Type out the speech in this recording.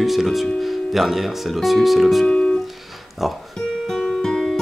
Celle au-dessus. Dernière, celle au-dessus, celle au-dessus. Alors.